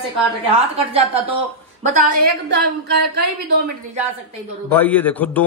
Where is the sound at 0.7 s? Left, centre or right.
Centre.